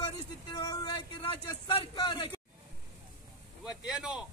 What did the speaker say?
ಹರಿಸುತ್ತಿರುವ ರಾಜ್ಯ ಸರ್ಕಾರ. ಇವತ್ತೇನು?